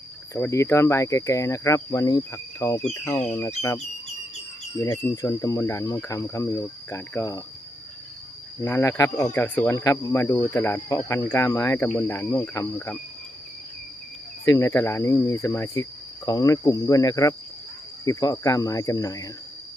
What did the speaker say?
สวัสดีตอนบ่ายแก่ๆนะครับ วันนี้ผักทอพุทเท่านะครับ อยู่ในชุมชนตำบลด่านม่วงคำครับมีโอกาสก็ นานแล้วครับออกจากสวนครับ มาดูตลาดเพาะพันธุ์กล้าไม้ตำบลด่านม่วงคำครับ ซึ่งในตลาดนี้มีสมาชิกของในกลุ่มด้วยนะครับ ที่เพาะกล้าไม้จำหน่ายฮะ